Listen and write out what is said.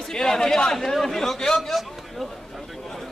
Quedó.